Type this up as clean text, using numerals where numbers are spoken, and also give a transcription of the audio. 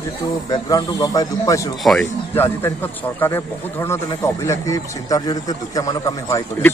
যিটো বেকগ্ৰাউণ্ডটো গম পাই দুখ পাইছোঁ যে আজিৰ তাৰিখত চৰকাৰে বহুত ধৰণৰ তেনেকৈ অভিলাষী চিন্তাৰ জৰিয়তে দুখীয়া মানুহক আমি সহায় কৰি।